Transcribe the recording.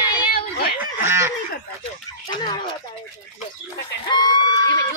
તમે.